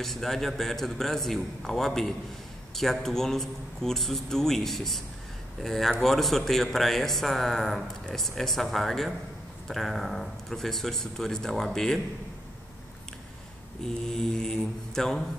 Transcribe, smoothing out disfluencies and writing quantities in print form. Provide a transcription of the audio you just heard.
Universidade Aberta do Brasil, a UAB, que atuam nos cursos do IFES. Agora o sorteio é para essa vaga, para professores e tutores da UAB. E, então,